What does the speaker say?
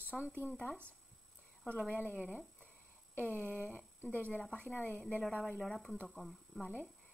Son tintas, os lo voy a leer, desde la página de lorabylora.com, ¿vale?